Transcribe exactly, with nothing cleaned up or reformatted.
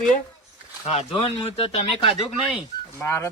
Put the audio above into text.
એ? ખાધું ને હું તો, તમે ખાધું કે નહીં? મારે.